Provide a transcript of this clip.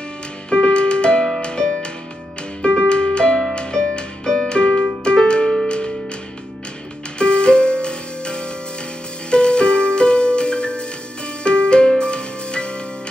(no speech)